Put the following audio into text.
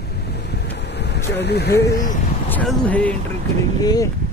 चालू है, चालू है, एंटर करेंगे।